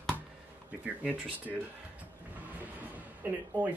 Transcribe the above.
If you're interested. And it only